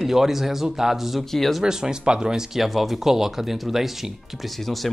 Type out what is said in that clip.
Melhores resultados do que as versões padrões que a Valve coloca dentro da Steam, que precisam ser